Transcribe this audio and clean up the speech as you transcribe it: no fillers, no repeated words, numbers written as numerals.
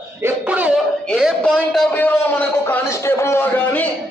ఎప్పుడు ఏ point of వ్యూలో మనకు కానిస్టేబుల్లో కానీ.